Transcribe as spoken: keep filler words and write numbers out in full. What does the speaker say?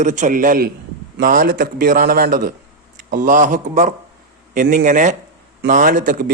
ചൊല്ലൽ. നാല് തക്ബീറാണ് വേണ്ടത്. അള്ളാഹു അക്ബർ എന്നിങ്ങനെ നാല് തക്ബീർ.